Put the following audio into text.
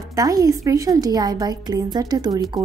তাই এই special DIY ক্লিনজারটা তৈরি।